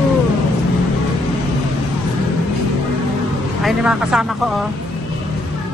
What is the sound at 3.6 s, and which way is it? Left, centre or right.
Speech, centre.